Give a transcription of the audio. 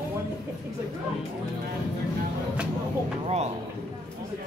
Draw.